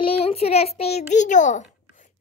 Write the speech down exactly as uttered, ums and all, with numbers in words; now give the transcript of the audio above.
Интересные видео.